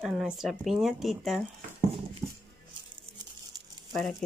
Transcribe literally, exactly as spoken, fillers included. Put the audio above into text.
A nuestra piñatita para que